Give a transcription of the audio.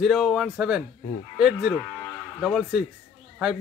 017 80 66 5।